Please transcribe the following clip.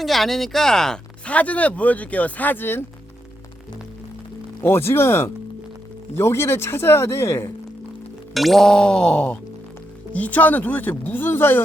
게 아니니까 사진을 보여줄게요. 사진. 지금 여기를 찾아야 돼. 와, 이 차는 도대체 무슨 사연?